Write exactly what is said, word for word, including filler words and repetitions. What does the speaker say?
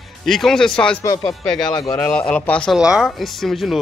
E como vocês fazem pra, pra pegar ela agora? Ela, ela passa lá em cima de novo.